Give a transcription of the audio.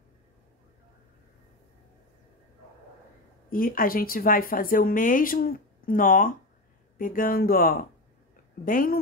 E a gente vai fazer o mesmo nó, pegando, ó, bem no